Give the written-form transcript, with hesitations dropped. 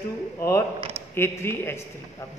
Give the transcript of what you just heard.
और A3H3। अब।